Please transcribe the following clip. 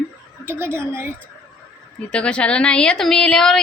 इथं का जाणार? इथं कशाला नाही आहे, तुम्ही गेल्यावर.